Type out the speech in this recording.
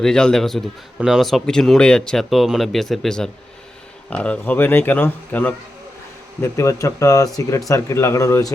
Result দেখো শুধু, মানে আমার সব কিছু নড়ে যাচ্ছে, এত মানে বেসের প্রেসার। আর হবে নাই কেন কেন দেখতে পাচ্ছ একটা সিক্রেট সার্কিট লাগানো রয়েছে।